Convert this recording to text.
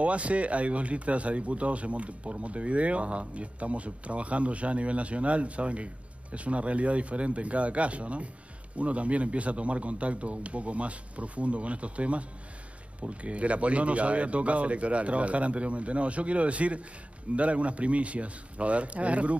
Base hay dos listas a diputados por Montevideo y estamos trabajando ya a nivel nacional. Saben que es una realidad diferente en cada caso, ¿no? Uno también empieza a tomar contacto un poco más profundo con estos temas porque de la política, no nos había tocado electoral, trabajar anteriormente. No, yo quiero decir, dar algunas primicias. A ver. El grupo